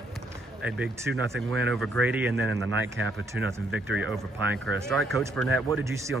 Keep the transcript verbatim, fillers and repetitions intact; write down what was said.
A big two nothing win over Grady, and then in the nightcap, a two nothing victory over Pinecrest. All right, Coach Burnett, what did you see on